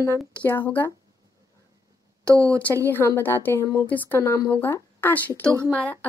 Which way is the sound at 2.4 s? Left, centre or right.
Centre.